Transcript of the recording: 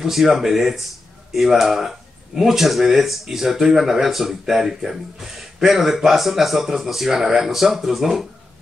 Pues iban vedettes, iba muchas vedettes y sobre todo iban a ver al solitario, cabrón. Pero de paso las otras nos iban a ver a nosotros, ¿no?